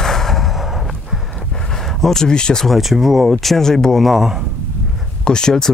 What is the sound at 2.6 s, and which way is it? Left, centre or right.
Speech, centre.